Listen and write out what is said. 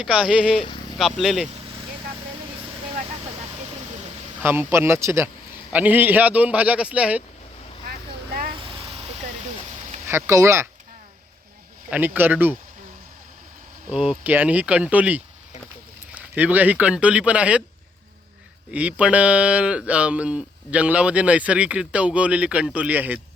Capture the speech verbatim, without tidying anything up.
का हे हे कापलेले? हे कापलेले वीस रुपये वाटा, पन्नासचे तीन किलो. हा, मग पन्नासचे द्या. आणि ही ह्या दोन भाज्या कसल्या आहेत? हा कवला, ते करडू. हा कवळा हा. आणि करडू. ओके. आणि ही कंटोली, ही बघा, ही कंटोली पण आहेत. ही पण अ, अम, जंगलामध्ये नैसर्गिकरित्या उगवलेली कंटोली आहेत.